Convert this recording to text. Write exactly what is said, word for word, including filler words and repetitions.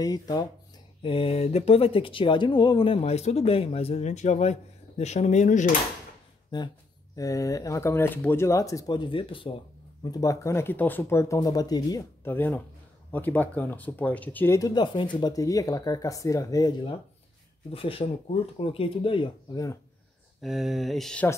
E tal. É, depois vai ter que tirar de novo, né? Mas tudo bem, mas a gente já vai deixando meio no jeito, né? É, é uma caminhonete boa de lado, vocês podem ver, pessoal. Muito bacana. Aqui tá o suportão da bateria, tá vendo? Ó que bacana o suporte. Eu tirei tudo da frente da bateria, aquela carcaceira velha de lá. Tudo fechando curto, coloquei tudo aí, ó, tá vendo? É, esse chassi